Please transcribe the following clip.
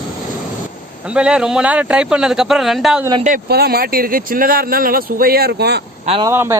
நண்பர்களே, ரொம்ப நேரம் ட்ரை பண்ணதுக்கப்புறம் ரெண்டாவது நண்டே இப்போதான் மாட்டியிருக்கு. சின்னதாக இருந்தாலும் நல்லா சுவையாக இருக்கும். அதனால தான் நம்ம.